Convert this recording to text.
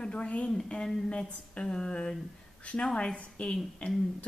Er doorheen en met snelheid 1 en